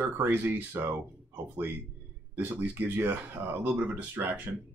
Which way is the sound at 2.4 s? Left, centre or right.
Right.